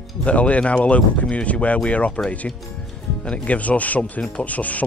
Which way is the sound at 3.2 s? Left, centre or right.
Left.